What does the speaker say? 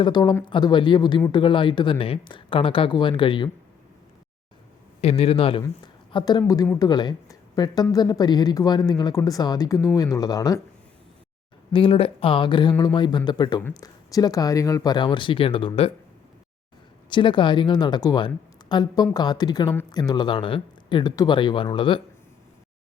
സംബന്ധിച്ചിടത്തോളം അത് വലിയ ബുദ്ധിമുട്ടുകളായിട്ട് തന്നെ കണക്കാക്കുവാൻ കഴിയും. എന്നിരുന്നാലും അത്തരം ബുദ്ധിമുട്ടുകളെ പെട്ടെന്ന് തന്നെ പരിഹരിക്കുവാനും നിങ്ങളെക്കൊണ്ട് സാധിക്കുന്നു എന്നുള്ളതാണ്. നിങ്ങളുടെ ആഗ്രഹങ്ങളുമായി ബന്ധപ്പെട്ടും ചില കാര്യങ്ങൾ പരാമർശിക്കേണ്ടതുണ്ട്. ചില കാര്യങ്ങൾ നടക്കുവാൻ അല്പം കാത്തിരിക്കണം എന്നുള്ളതാണ് എടുത്തു പറയുവാനുള്ളത്.